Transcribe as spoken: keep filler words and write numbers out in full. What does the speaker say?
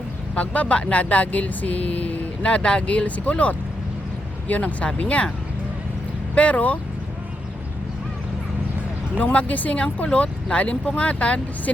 Pagbaba, nadagil si nadagil si Kulot. Yun ang sabi niya. Pero nung magising ang Kulot, naalimpungatan,